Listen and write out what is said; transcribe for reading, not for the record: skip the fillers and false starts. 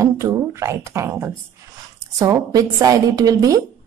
Two right angles. So which side it will be?